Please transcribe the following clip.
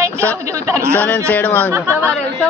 સન and શેડમાં. સવારે.